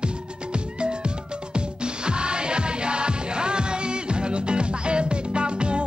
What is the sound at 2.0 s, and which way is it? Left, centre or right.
Music, right.